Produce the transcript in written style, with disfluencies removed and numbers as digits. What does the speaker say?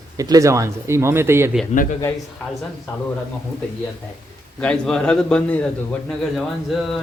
એટલે જવાનું છે. એ મમ્મી તૈયાર થયા, નકર ગાઈસ હાલ છે ને ચાલુ વરસાદમાં હું તૈયાર થાય? ગાઈસ, વરસાદ જ બંધ નહીં થતો. વડનગર જવાનું છે.